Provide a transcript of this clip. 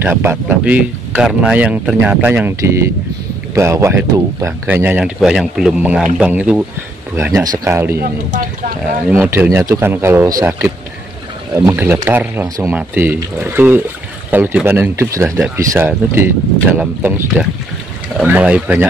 Dapat, tapi karena yang ternyata yang di bawah itu bangkainya yang di bawah yang belum mengambang itu banyak sekali ini. Nah, ini modelnya itu kan kalau sakit menggelepar langsung mati. Itu kalau dipanen hidup sudah tidak bisa. Itu di dalam tong sudah mulai banyak.